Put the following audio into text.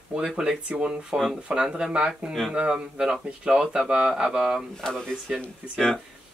Modekollektionen von anderen Marken, wenn auch nicht klaut, aber ein bisschen.